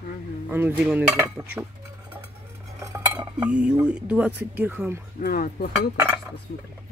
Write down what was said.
А ну, зеленый зар почем? Ой-ой, 20 дирхам. А, плохое качество, смотри.